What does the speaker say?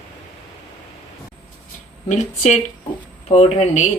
Milk shake powder అండి.